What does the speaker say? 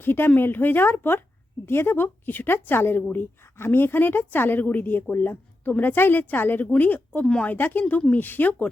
ঘিটা মেল্ট হয়ে যাওয়ার পর দিয়ে দেবো কিছুটা চালের গুঁড়ি। আমি এখানে এটা চালের গুঁড়ি দিয়ে করলাম, তোমরা চাইলে চালের গুঁড়ি ও ময়দা কিন্তু মিশিয়েও করতে।